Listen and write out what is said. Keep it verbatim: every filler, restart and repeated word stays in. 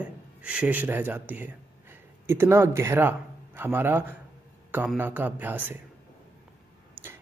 शेष रह जाती है। इतना गहरा हमारा कामना का अभ्यास है।